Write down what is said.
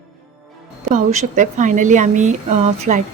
पाहू शकताय, फायनली आम्ही फ्लाईट.